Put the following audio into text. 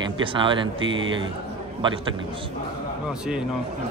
Empiezan a ver en ti varios técnicos. No, sí, no.